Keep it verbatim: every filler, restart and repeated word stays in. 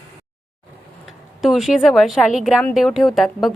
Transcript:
तुळशीजवळ शालिग्राम देव ठेवतात. भग.